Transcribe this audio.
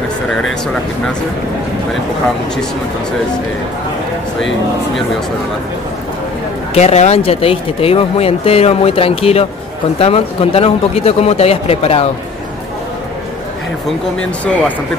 Este regreso a la gimnasia me han empujado muchísimo, entonces estoy muy orgulloso de verdad. Qué revancha te diste, te vimos muy entero, muy tranquilo. Contanos un poquito cómo te habías preparado. Fue un comienzo bastante